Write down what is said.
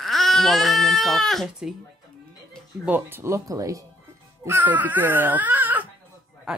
wallowing in self-pity. But luckily, this baby girl